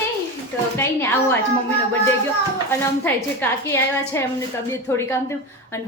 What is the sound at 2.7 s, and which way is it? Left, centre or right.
A woman's voice, centre.